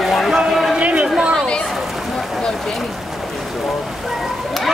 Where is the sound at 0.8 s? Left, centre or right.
Right.